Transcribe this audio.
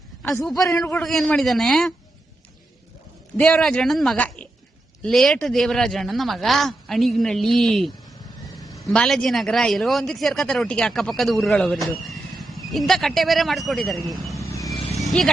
ಆ ಸೂಪರ್ ಹೆಣ್ಣು ಹುಡುಗ ಏನ್ ಮಾಡಿದಾನೆ, ದೇವರಾಜಣ್ಣನ ಮಗ, ಲೇಟ್ ದೇವರಾಜಣ್ಣನ ಮಗ, ಅಣಿಗ್ನಳ್ಳಿ, ಬಾಲಾಜಿನಗರ, ಎಲ್ಲೋ ಒಂದಕ್ಕೆ ಸೇರ್ಕೋತಾರೆ ಒಟ್ಟಿಗೆ ಅಕ್ಕಪಕ್ಕದ ಊರುಗಳವರೆಡು. ಇಂಥ ಕಟ್ಟೆ ಬೇರೆ ಮಾಡಿಸ್ಕೊಟ್ಟಿದ್ದಾರೆ ಇಲ್ಲಿ. ಈ.